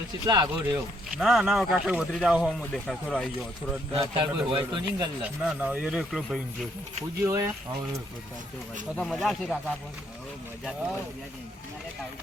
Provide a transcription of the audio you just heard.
કેટલા આગો રહ્યો? ના ના કાકા, ઉતરી જાવ, હોમ દેખાય થોડો આવી ગયો થોડો. અત્યારે કોઈ હોય તો નહીં ગલ્લા. ના ના, એ એકલો ભાઈ ગયો છે. પૂજી હોય. હા, એ એકલો. તો તો મજા આવશે કાકા આપણને. મજા તો.